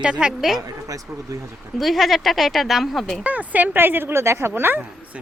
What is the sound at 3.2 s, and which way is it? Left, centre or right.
Speech, right.